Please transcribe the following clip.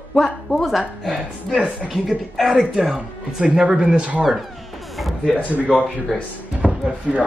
What? What was that? It's this. I can't get the attic down. It's like never been this hard. I said we go up here, Grace. We gotta figure out.